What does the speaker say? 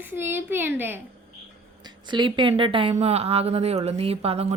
Sleep ചെയ്യണ്ടേ? Sleep ചെയ്യേണ്ട time ആകുന്നതേ ഉള്ളൂ. നീ ഇപ്പം അതങ്ങോട്ട്.